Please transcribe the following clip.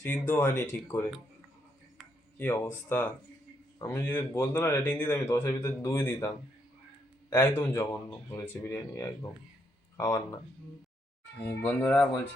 সিদ্ধ হয়নি ঠিক করে, কি অবস্থা। আমি যদি বলতো না রেটিং দিতাম, আমি 10-এর ভিতর 2 দিতাম। একদম জঘন্য করেছে বিরিয়ানি, একদম খাওয়ার না। বন্ধুরা বলছি।